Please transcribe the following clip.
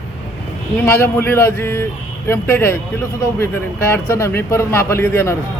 मी माझ्या मुलीला जी MTech आहे तिलासुद्धा उभी करेन, काय अडचण नाही. मी परत महापालिकेत येणारच.